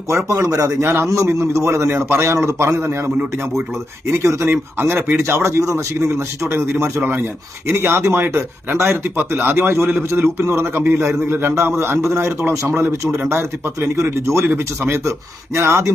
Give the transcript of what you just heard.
കുഴപ്പങ്ങളും വരാതെ ഞാൻ അന്നും ഇന്നും ഇതുപോലെ തന്നെയാണ് പറയാനുള്ളത് പറഞ്ഞു തന്നെയാണ് മുന്നോട്ട് ഞാൻ പോയിട്ടുള്ളത്. എനിക്കൊരുത്തനെയും അങ്ങനെ പേടിച്ച് അവിടെ ജീവിതം നശിക്കുന്നെങ്കിൽ നശിച്ചോട്ടെ എന്ന് തീരുമാനിച്ച ഒരാളാണ് ഞാൻ. എനിക്ക് ആദ്യമായിട്ട് 2010 ആദ്യമായി ജോലി ലഭിച്ചത് ലൂപ്പിൻ എന്ന് പറയുന്ന കമ്പനിയിലായിരുന്നെങ്കിൽ രണ്ടാമത് 50,000-ത്തോളം ശമ്പളം ലഭിച്ചുകൊണ്ട് 2010 എനിക്കൊരു ജോലി ലഭിച്ച സമയത്ത് ഞാൻ ആദ്യം